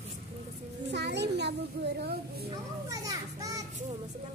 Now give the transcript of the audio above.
Salim ya Bu Guru. Aku nggak dapat. Tuh, masukkan.